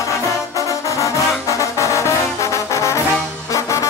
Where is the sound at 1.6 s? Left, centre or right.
Left.